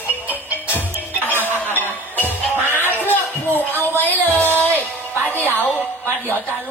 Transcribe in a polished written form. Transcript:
หาเชือกผูกเอาไว้เลย ป้าเดี๋ยวป้าเดี๋ยวจะ